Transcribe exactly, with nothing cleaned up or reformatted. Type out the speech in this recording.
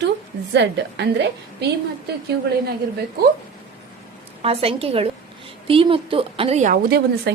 To Z. ಅಂದ್ರೆ P ಮತ್ತು ಕ್ಯೂಗಳೇನಾಗಿರ್ಬೇಕು? ಆ ಸಂಖ್ಯೆಗಳು ಪಿ ಮತ್ತು ಅಂದ್ರೆ ಯಾವುದೇ ಒಂದು ಸಂಖ್ಯೆ.